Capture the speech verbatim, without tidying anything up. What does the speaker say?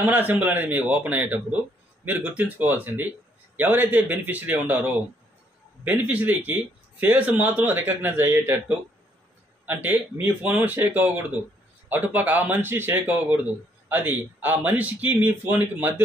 Camera symbol అనేది మీకు open అయ్యేటప్పుడు మీరు గుర్తుంచుకోవాల్సింది, ఎవరైతే బెనిఫిషరీ ఉండారో బెనిఫిషరీకి ఫేస్ మాత్రం రికగ్నైజ్ అయ్యేటట్టు, అంటే మీ ఫోను షేక్ అవ్వకూడదు, అటుపక్క ఆ మనిషి షేక్ అవ్వకూడదు, అది ఆ మనిషికి మీ ఫోన్కి మధ్య.